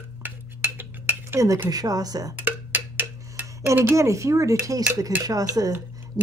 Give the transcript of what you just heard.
In the cachaça. And again, if you were to taste the cachaça